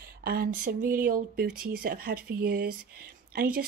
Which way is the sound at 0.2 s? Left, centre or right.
Right.